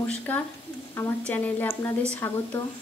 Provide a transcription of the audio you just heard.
নমস্কার, আমার চ্যানেলে আপনাদের স্বাগত।